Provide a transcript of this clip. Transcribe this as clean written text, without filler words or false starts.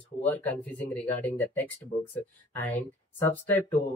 Who are confusing regarding the textbooks, and subscribe to